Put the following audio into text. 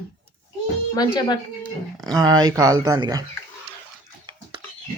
మంచిగా పట్టు. అవి కాలుతుందిగా.